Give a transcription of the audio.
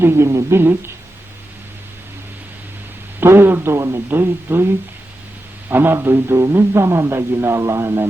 Bildiğini bilik, duyurduğunu duyduk ama duyduğumuz zaman da yine Allah'ın.